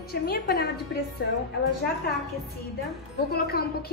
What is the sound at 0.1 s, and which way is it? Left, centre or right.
Speech, left.